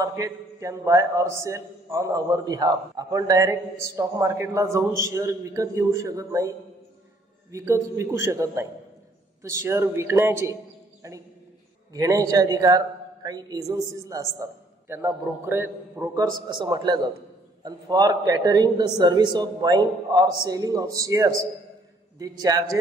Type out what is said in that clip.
Market can buy or sell on our behalf. आपण direct stock मार्केटला जाऊन share विकत घेऊ शकत नाही, विकू शकत नाही. तर शेअर विकण्याचे आणि घेण्याचे अधिकार काही एजन्सीजला असतात, त्यांना ब्रोकर्स असं म्हटलं जातं. आणि for catering the service of buying or selling of shares, they charges.